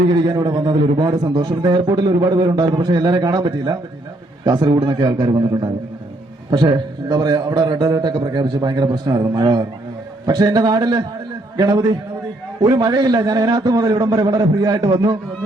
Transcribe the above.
സ്വീകരിക്കാൻ ഇവിടെ വന്നതിൽ ഒരുപാട് സന്തോഷം. എയർപോർട്ടിൽ ഒരുപാട് പേരുണ്ടായിരുന്നു, പക്ഷെ എല്ലാവരെയും കാണാൻ പറ്റിയില്ല. കാസർഗോഡ് നിന്നൊക്കെ ആൾക്കാർ വന്നിട്ടുണ്ടായിരുന്നു. പക്ഷേ എന്താ പറയാ, അവിടെ റെഡ് അലേർട്ടൊക്കെ പ്രഖ്യാപിച്ച് ഭയങ്കര പ്രശ്നമായിരുന്നു മഴ കാരണം. പക്ഷെ എന്റെ നാട്ടില് ഗണപതി ഒരു മഴയില്ല. ഞാൻ അതിനകത്ത് മുതൽ ഇവിടം വരെ വളരെ ഫ്രീ ആയിട്ട് വന്നു.